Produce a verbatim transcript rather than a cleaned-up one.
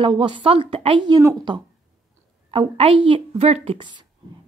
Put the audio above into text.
لو وصلت اي نقطة أو اي vertex.